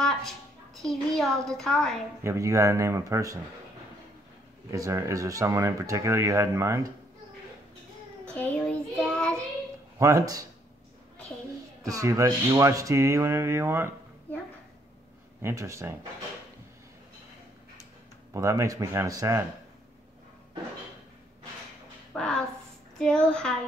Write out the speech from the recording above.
Watch TV all the time. Yeah, but you gotta name a person. Is there someone in particular you had in mind? Kaylee's dad. What? Kaylee's dad. Does he let you watch TV whenever you want? Yep. Interesting. Well, that makes me kind of sad. Well, I'll still have